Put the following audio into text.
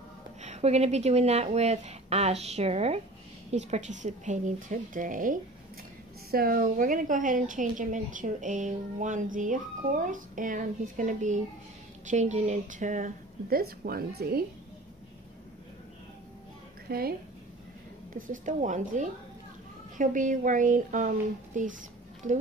We're going to be doing that with Asher. He's participating today. So we're going to go ahead and change him into a onesie, of course, and he's going to be changing into this onesie. Okay, this is the onesie. He'll be wearing these blue